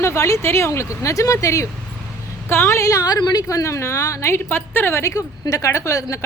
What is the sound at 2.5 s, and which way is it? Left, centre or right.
Speech, left.